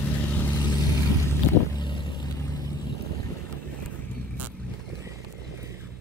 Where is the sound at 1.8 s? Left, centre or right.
Left.